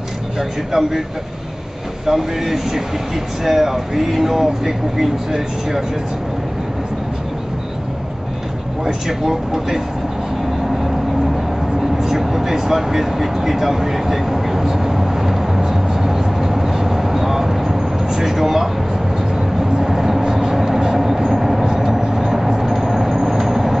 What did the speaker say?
Takže tam byly ještě kytice a víno v té kuchyňce ještě a všecko. Ještě po té svatbě zbytky tam byly v té kuchyňce. A jsi doma?